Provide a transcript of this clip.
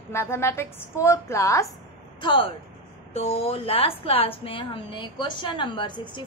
Mathematics 4 class third. तो last class में हमने क्वेश्चन नंबर 64।